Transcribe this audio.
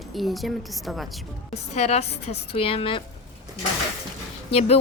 I jedziemy testować. Więc teraz testujemy bagiet. Nie było.